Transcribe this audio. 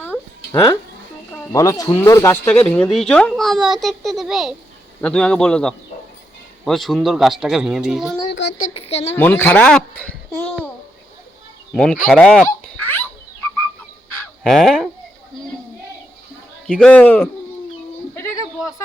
হ্যাঁ বলো, সুন্দর গাছটাকে ভেঙে দিয়েছো। দেখতে দেবে। না, তুমি আগে বলে দাও, বলো সুন্দর গাছটাকে ভেঙে দিয়েছো। মনের কথা কেন? মন খারাপ, মন খারাপ। হ্যাঁ, কি গো? এটাকে বসা।